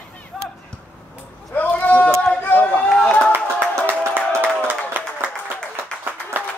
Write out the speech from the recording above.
Evo ga!